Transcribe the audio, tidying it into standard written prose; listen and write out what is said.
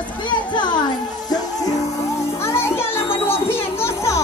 Clayton. I like girl when you pain go so.